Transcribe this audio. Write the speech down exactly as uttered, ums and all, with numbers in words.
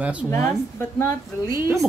Last one. Last but not the least.